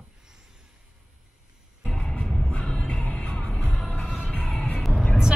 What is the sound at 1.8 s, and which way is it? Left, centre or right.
Music, centre.